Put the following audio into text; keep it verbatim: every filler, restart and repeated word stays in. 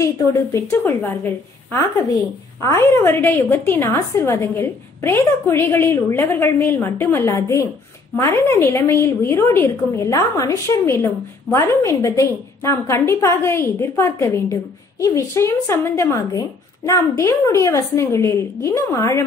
நிச்சயத்தோடு பெற்றுக்கொள்வார்கள். ஆகவே ஆயிர வருட யுகத்தின் ஆசிர்வாதங்கள் பிரேத குழிகளில் உள்ளவர்கள் மேல் மட்டுமல்லாது மரண நிலைமையில் உயிரோடு இருக்கும் எல்லா மனுஷர் மேலும் வரும் என்பதை நாம் கண்டிப்பாக எதிர்பார்க்க வேண்டும். இவ்விஷயம் சம்பந்தமாக நாம் தேவனுடைய வசனங்களில் இன்னும் ஆழம்.